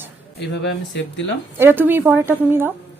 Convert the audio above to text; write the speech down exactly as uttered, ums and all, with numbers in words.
এইভাবে আমি শেপ দিলাম। এটা তুমি পরেরটা তুমি দাও।